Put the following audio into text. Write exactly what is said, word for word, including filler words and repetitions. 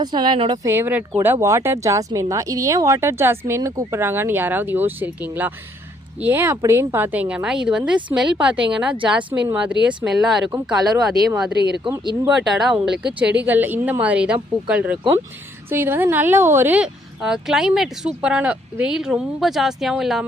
பர்சனலாக என்னோடய ஃபேவரட் கூட வாட்டர் ஜாஸ்மின் தான். இது ஏன் வாட்டர் ஜாஸ்மின்னு கூப்பிட்றாங்கன்னு யாராவது யோசிச்சிருக்கீங்களா? ஏன் அப்படின்னு பார்த்தீங்கன்னா, இது வந்து ஸ்மெல் பார்த்தீங்கன்னா ஜாஸ்மின் மாதிரியே ஸ்மெல்லாக இருக்கும், கலரும் அதே மாதிரி இருக்கும். இன்வெர்ட்டடாக உங்களுக்கு செடிகள் இந்த மாதிரி தான் பூக்கள் இருக்கும். ஸோ இது வந்து நல்ல ஒரு கிளைமேட் சூப்பரான வெயில் ரொம்ப ஜாஸ்தியாகவும் இல்லாமல்.